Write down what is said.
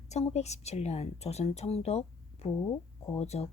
1917년 조선총독부 고적.